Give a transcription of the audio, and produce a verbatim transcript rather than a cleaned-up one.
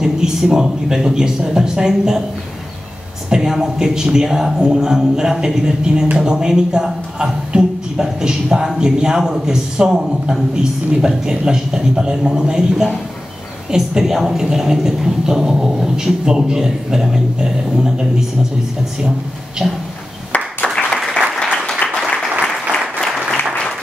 Contentissimo, ripeto, di essere presente. Speriamo che ci dia una, un grande divertimento domenica a tutti i partecipanti e mi auguro che sono tantissimi, perché la città di Palermo lo merita, e speriamo che veramente tutto ci svolge veramente una grandissima soddisfazione. Ciao!